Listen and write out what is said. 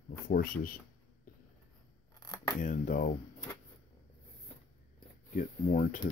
of forces, and I'll get more into